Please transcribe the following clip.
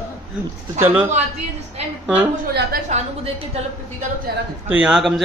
तो चलो। शानू आती है जिस टाइम इतना खुश हो जाता है शानू को देख के, चलो प्रीति का तो चेहरा दिखा। तो यहाँ कम से।